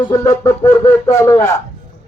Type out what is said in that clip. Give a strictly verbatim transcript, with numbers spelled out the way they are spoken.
जिल्ह्यातनं पोरग इथं आलं या.